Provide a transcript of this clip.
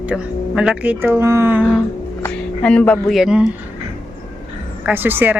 Ito. Malaki itong ano babuyan. Kaso sira.